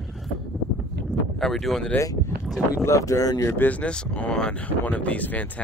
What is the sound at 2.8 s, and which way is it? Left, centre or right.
Speech, left.